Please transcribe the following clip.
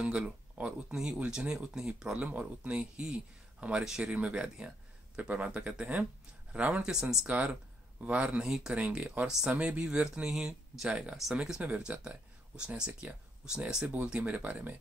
जंगल और उतनी ही उलझने, उतनी ही प्रॉब्लम और उतने ही हमारे शरीर में व्याधियां। फिर परमात्मा कहते हैं रावण के संस्कार वार नहीं करेंगे और समय भी व्यर्थ नहीं जाएगा। समय किसमें व्यर्थ जाता है? उसने ऐसे किया, उसने ऐसे बोल दिया मेरे बारे में।